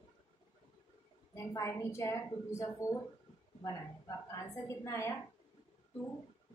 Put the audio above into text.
Then 5 नीचे आया, 2 2 ज़ा 4, 1 आया, तो आपका आंसर कितना आया 2।